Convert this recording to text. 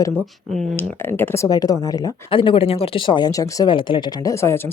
വരുമ്പോൾ എനിക്കത്ര സുഖമായിട്ട് തോന്നാറില്ല. അതിന്റെ കൂടെ ഞാൻ കുറച്ച് സോയാ ചങ്ക്സ് വെള്ളത്തിലിട്ടിട്ടുണ്ട്. Soya chunks.